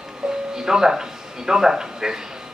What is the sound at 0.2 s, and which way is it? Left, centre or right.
Music, right.